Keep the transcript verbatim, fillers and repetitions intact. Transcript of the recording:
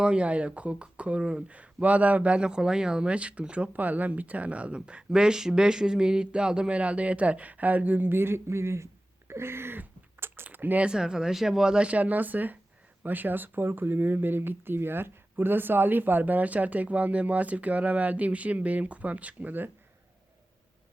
Kolonya ile korun. Bu arada ben de kolonya almaya çıktım. Çok pahalı lan, bir tane aldım. beş beş yüz mililitre aldım, herhalde yeter. Her gün bir mililitre. Neyse arkadaşlar, bu arkadaşlar nasıl? Başar Spor Kulübü'nün benim gittiğim yer. Burada Salih var. Ben açar tekvando ve maalesef ki ara verdiğim için benim kupam çıkmadı.